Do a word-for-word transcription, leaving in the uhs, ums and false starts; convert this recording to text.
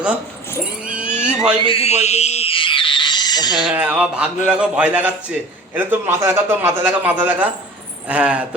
ই, ভয় পেয়েছি, ভয় পেয়েছি। হ্যাঁ, আমার ভাগ্নে দেখো ভয় দেখাচ্ছে। এটা তো মাথা দেখা, তো মাথা দেখা, মাথা দেখা। হ্যাঁ।